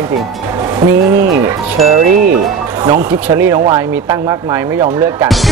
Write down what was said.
จริงๆนี่เชอรี่น้องกิฟเชอรี่น้องวายมีตั้งมากมายไม่ยอมเลือกกัน